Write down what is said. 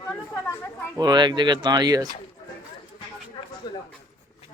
ওরা এক জায়গায় দাঁড়িয়ে আছে।